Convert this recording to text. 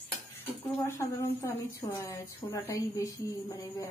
শুক্রবার সাধারণত আমি ছোলাটাই বেশি মানে।